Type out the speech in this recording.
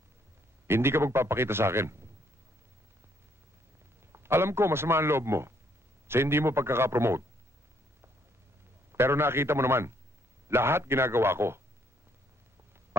Hindi ka magpapakita sa akin. Alam ko masama ang loob mo sa hindi mo pagkakapromote. Pero nakita mo naman, lahat ginagawa ko.